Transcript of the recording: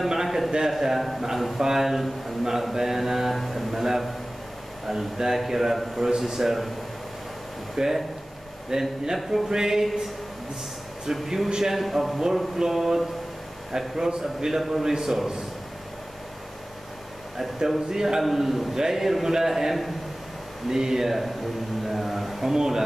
معك ال data مع ال file، مع البيانات، الملف، الذاكرة، ال processor. Okay. Then inappropriate distribution of workload across available resource. التوزيع الغير ملائم للحمولة.